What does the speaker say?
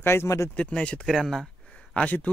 काहीच मदत देत नाही शेतकऱ्यांना. अशी तूर.